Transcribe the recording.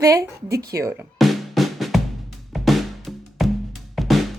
Ve dikiyorum.